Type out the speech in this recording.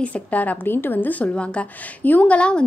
Sector அப்படின்ட்டு வந்து சொல்லுவாங்க. இவங்கெல்லாம் வந்து.